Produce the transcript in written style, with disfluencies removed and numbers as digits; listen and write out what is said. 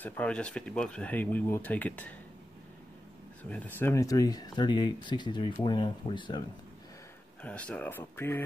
So probably just 50 bucks, but hey, we will take it. So we had a 73, 38, 63, 49, 47. I'm gonna start off up here.